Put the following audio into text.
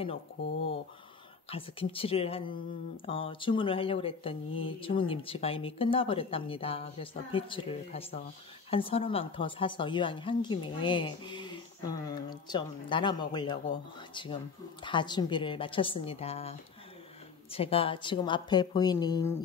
해놓고 가서 김치를 주문을 하려고 그랬더니 주문 김치가 이미 끝나버렸답니다. 그래서 배추를 가서 한 서너 망 더 사서 이왕 한 김에 좀 나눠 먹으려고 지금 다 준비를 마쳤습니다. 제가 지금 앞에 보이는